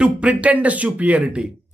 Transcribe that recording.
To pretend superiority.